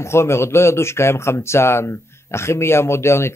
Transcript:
חומר, עוד לא ידעו שקיים חמצן, הכימיה המודרנית.